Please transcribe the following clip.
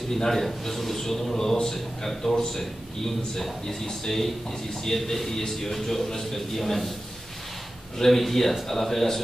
Disciplinaria, resolución número 12, 14, 15, 16, 17 y 18 respectivamente. Remitidas a la Federación.